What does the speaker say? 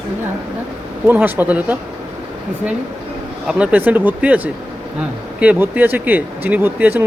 কোন হাসপাতালে তা? আপনার পেশেন্ট ভর্তি আছে? হ্যাঁ। কে ভর্তি আছে? কে যিনি ভর্তি আছেন?